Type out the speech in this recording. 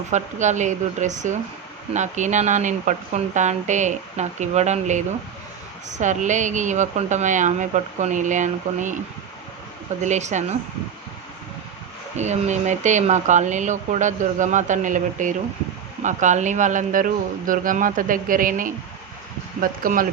కంఫర్ట్గా లేదు డ్రెస్సు. నాకు ఈయన నేను పట్టుకుంటా అంటే నాకు ఇవ్వడం లేదు. సర్లే ఇక ఇవ్వకుంటామే ఆమె పట్టుకొని లే అనుకుని వదిలేశాను. ఇక మేమైతే మా కాలనీలో కూడా దుర్గామాత నిలబెట్టారు. మా కాలనీ వాళ్ళందరూ దుర్గామాత దగ్గరేనే బతుకమ్మలు.